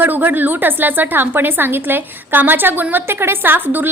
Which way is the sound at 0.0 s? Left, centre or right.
Right.